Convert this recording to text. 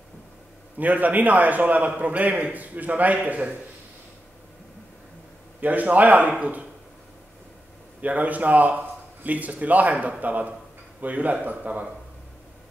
Nii-öelda nina ees olevad probleemid üsna väikesed ja üsna ajalikud ja ka üsna lihtsasti lahendatavad või ületatavad.